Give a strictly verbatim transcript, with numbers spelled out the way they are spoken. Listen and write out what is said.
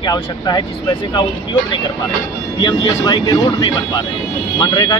की आवश्यकता है, जिस पैसे का उपयोग नहीं कर पा रहे, P M G S Y के रोड नहीं बन पा रहे, मनरेगा।